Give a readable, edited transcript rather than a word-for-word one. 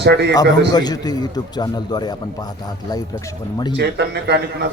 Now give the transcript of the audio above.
अभंग ज्योती यूट्यूब चॅनलद्वारे आपण पाहत आहात लाईव्ह प्रक्षेपण मढी. चैतन्य कानिफनाथ.